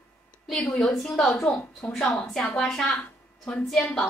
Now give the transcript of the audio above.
力度由轻到重，从上往下刮痧，从肩膀。